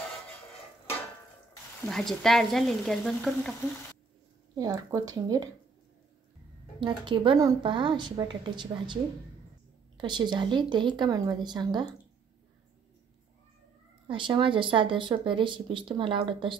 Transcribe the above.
भाजी तयार झाली, गॅस बंद करून टाकू. यावर कोथिंबीर. नक्की बनवून पहा अशी बटाट्याची भाजी कशी झाली तेही कमेंटमध्ये सांगा. अशा माझ्या साध्या सोप्या रेसिपीज तुम्हाला आवडत असतील.